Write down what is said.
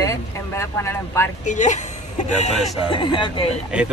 En vez de ponerlo en parque. Ya ustedes saben. Okay.